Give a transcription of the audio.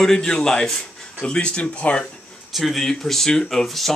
Devoted your life, at least in part, to the pursuit of